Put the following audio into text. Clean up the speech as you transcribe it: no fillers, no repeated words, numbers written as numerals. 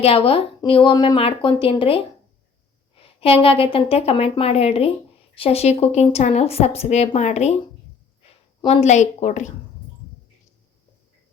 ಆಗ್ಯಾವ. ನೀವು ಒಮ್ಮೆ ಮಾಡ್ಕೊತೀನಿ. ಹೆಂಗಾಗೈತಂತೆ ಕಮೆಂಟ್ ಮಾಡಿ ಹೇಳ್ರಿ. ಶಶಿ cooking channel subscribe ಮಾಡಿರಿ, ಒಂದು ಲೈಕ್ ಕೊಡಿರಿ.